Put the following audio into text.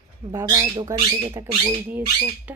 বাবা দোকান থেকে তাকে বই দিয়েছে একটা।